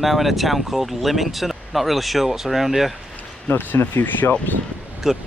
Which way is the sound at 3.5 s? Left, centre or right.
Left.